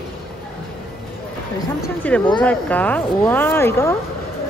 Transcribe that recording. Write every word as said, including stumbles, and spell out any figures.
우리 삼 층 집에 뭐 살까? 우와, 이거?